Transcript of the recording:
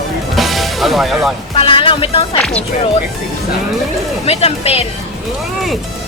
อร่อยอร่อย ปลาร้าเราไม่ต้องใส่ผงชูรส ไม่จำเป็น อืม